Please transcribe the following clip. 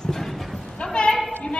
It's okay. You